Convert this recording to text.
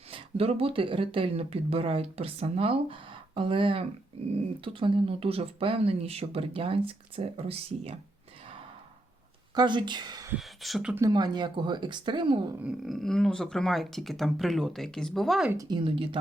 До роботи ретельно підбирають персонал, але тут вони, ну, дуже впевнені, що Бердянськ – це Росія. Кажуть, що тут немає ніякого екстриму, ну, зокрема, як тільки там прильоти якісь бувають, іноді там.